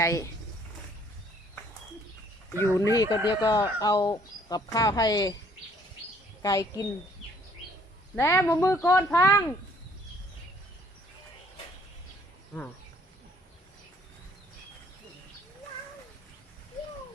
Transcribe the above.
อยู่นี่ก็เดี๋ยวก็เอากับข้าวให้ ไก่กิน แน่มามือโกนพัง